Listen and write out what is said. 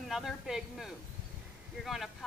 Another big move. You're going to